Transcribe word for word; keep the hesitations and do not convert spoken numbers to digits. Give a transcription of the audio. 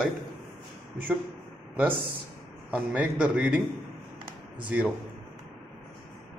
Light, you should press and make the reading zero.